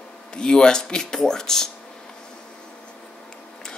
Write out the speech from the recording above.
The USB ports.